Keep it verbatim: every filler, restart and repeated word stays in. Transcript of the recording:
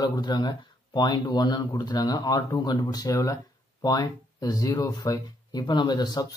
கொடுத்துட்டாங்க? பாயிண்ட் ஒன்னு கொடுத்துட்டாங்க. ஆர் டூ கண்டுபிடிச்ச எவ்வளோ? Point zero five. இப்போ நம்ம இதை சப்.